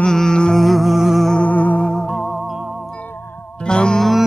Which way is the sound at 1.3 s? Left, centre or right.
Left.